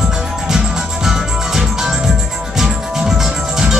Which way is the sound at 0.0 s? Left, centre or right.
Centre.